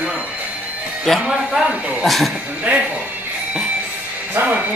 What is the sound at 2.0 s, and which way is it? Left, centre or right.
Speech, centre.